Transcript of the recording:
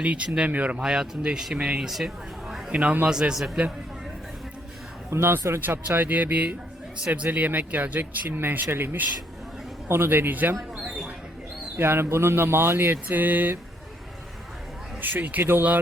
İçin demiyorum. Hayatımda içtiğimin en iyisi. İnanılmaz lezzetli. Bundan sonra çapçay diye bir sebzeli yemek gelecek. Çin menşeliymiş. Onu deneyeceğim. Yani bunun da maliyeti şu 2 dolar.